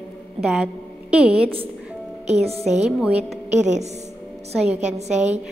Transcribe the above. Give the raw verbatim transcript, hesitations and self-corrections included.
That it's is same with it is. So you can say.